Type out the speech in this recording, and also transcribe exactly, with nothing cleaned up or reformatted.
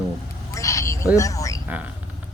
ปึ๊บอ่า